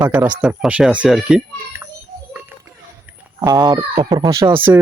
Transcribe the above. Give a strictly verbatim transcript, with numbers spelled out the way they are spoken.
পাকা রাস্তার পাশে আছে আর কি। আর অপর পাশে আছে।